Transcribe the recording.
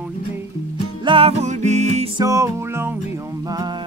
Life would be so lonely on my